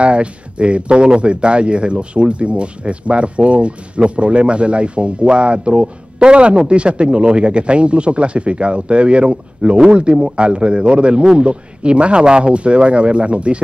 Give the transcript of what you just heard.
Todos los detalles de los últimos smartphones, los problemas del iPhone 4, todas las noticias tecnológicas que están incluso clasificadas. Ustedes vieron lo último alrededor del mundo y más abajo ustedes van a ver las noticias.